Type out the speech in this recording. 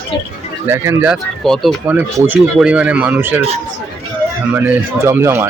দেখেন জাস্ট কত মানে প্রচুর পরিমাণে মানুষের মানে জমজমাট।